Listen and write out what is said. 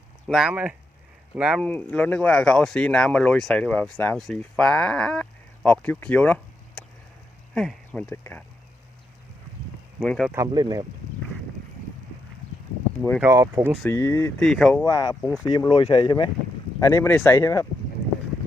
น้ำไหม น้ำเรานึกว่าเขาเอาสีน้ำมาโรยใส่หรือเปล่าน้ำสีฟ้า ออกเขียวๆเนาะ เฮ้ยมันจะกาด เหมือนเขาทำเล่นนะครับ เหมือนเขาเอาผงสีที่เขาว่าผงสีมาโรยใส่ใช่ไหม อันนี้ไม่ได้ใส่ใช่ไหมครับ